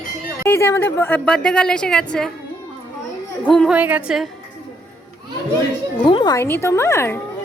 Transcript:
এই যে আমাদের বার্থডে গার্ল এসে গেছে, ঘুম হয়ে গেছে। ঘুম হয়নি তোমার?